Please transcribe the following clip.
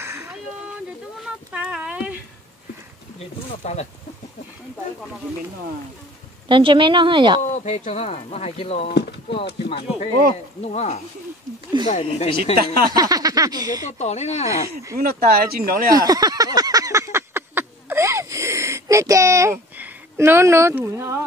Lên trên mấy nó hả vậy? Nó ta chỉ nó liền. Nè chê. Nó.